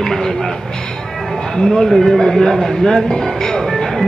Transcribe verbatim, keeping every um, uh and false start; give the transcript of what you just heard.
Más de nada. No le debo nada a nadie.